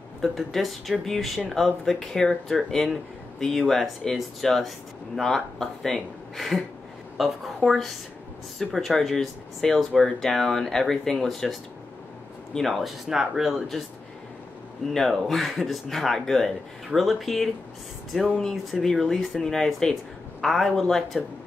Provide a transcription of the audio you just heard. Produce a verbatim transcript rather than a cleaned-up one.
But the distribution of the character in the U S is just not a thing. Of course, Superchargers sales were down, everything was just, you know, it's just not really, just no, just not good. Thrillipede still needs to be released in the United States. I would like to